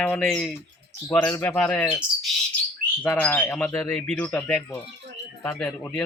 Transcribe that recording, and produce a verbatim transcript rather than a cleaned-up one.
এখন এই ঘরের ব্যাপারে যারা আমাদের এই ভিডিওটা দেখবো তাদের অডিয়েন্স।